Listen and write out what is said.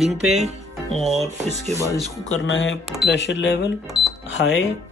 पे, और इसके बाद इसको करना है pressure level high.